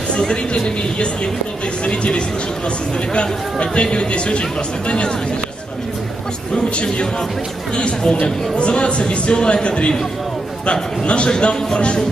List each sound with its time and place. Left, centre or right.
1.9 s a man's voice: left
6.5 s a man's voice: left